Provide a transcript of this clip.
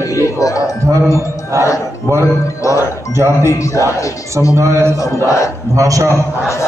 धर्म, वर्ग, जाति, समुदाय, भाषा।